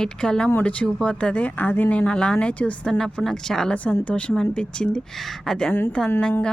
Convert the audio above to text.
కల్లా ముడుచుకుపోతుంది. అది నేను అలానే చూస్తున్నప్పుడు నాకు చాలా సంతోషం అనిపించింది. అది ఎంత అందంగా.